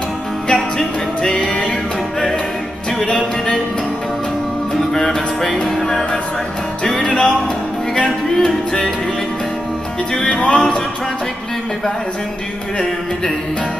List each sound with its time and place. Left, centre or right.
0.5 s music: centre
4.9 s music: centre
10.3 s music: left